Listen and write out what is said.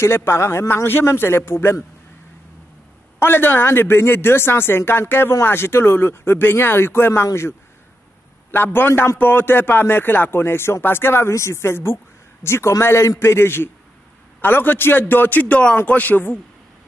Chez les parents, hein, manger même c'est les problèmes. On les donne un de beignet 250, qu'elles vont acheter le beignet haricot et mangent. La bonne dame porte pas mettre la connexion parce qu'elle va venir sur Facebook, dire comment elle est une PDG. Alors que tu dors encore chez vous.